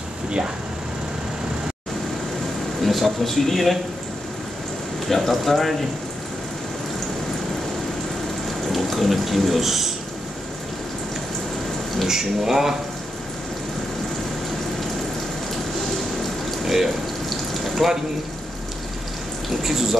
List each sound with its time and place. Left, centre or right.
2.8 s speech: centre
5.0 s speech: centre
8.7 s speech: centre
12.1 s speech: centre
16.6 s water: centre
19.6 s water: centre